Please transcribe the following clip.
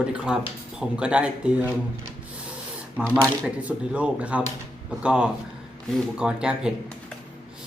วัสดีครับ ผมก็ได้เตรียม มาม่าที่เผ็ดที่สุดในโลกนะครับ แล้วก็มีอุปกรณ์แก้เผ็ด